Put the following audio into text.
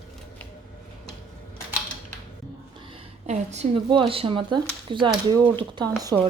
Evet, şimdi bu aşamada güzelce yoğurduktan sonra.